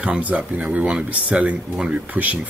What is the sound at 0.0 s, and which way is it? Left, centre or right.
Speech, right.